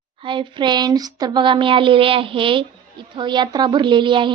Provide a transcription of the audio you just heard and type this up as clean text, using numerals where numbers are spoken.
Hi friends, तर बघा मी आलेले आहे. इथं यात्रा भरलेली आहे.